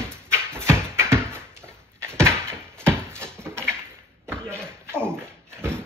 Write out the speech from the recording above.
やばい。